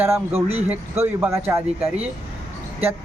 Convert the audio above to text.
राम गवळी हे क विभागाचे अधिकारी त्या.